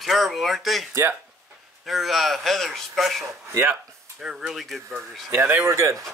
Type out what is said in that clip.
Terrible, aren't they? Yeah. They're Heather's special. Yep. They're really good burgers. Yeah, they were good.